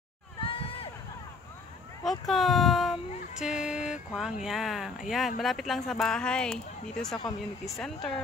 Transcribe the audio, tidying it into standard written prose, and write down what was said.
Welcome to Gwangyang. Ayan, malapit lang sa bahay. Dito sa community center.